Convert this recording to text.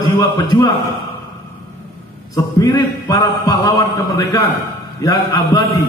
Jiwa pejuang, spirit para pahlawan kemerdekaan yang abadi.